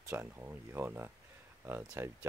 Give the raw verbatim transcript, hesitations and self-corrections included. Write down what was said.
转红以后呢，呃，才比较。